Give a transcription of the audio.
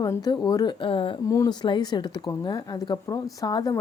வந்து ஒரு 3 ஸ்லைஸ் எடுத்துக்கோங்க. அதுக்கப்புறம் சாதம்.